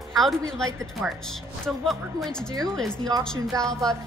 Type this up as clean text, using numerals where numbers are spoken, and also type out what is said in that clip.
How do we light the torch? So what we're going to do is the oxygen valve up